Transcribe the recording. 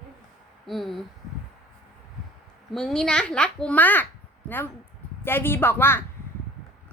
มึงนี่นะรักกูมากนะ ใจบีบอกว่า